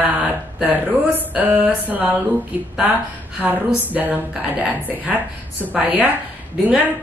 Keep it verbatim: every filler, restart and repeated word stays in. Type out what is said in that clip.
Terus eh, selalu kita harus dalam keadaan sehat supaya dengan